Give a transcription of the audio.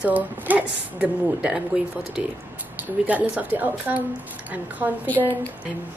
So that's the mood that I'm going for today. Regardless of the outcome, I'm confident, I'm